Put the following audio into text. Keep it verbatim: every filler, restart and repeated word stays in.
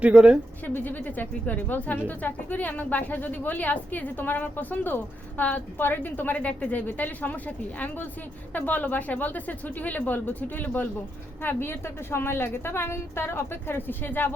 চাকরি করে? সে বিজেপিতে চাকরি করে। বলছে আমি তো চাকরি করি, আমার বাসায় যদি বলি আজকে যে তোমার আমার পছন্দ, আহ, পরের দিন তোমারে দেখতে যাইবে, তাহলে সমস্যা কি? আমি বলছি তা বলো বাসায়। বলতেছে ছুটি হলে বলবো, ছুটি হলে বলবো। হ্যাঁ, বিয়ের তো একটা সময় লাগে। তবে আমি তার অপেক্ষা রয়েছি, সে যা।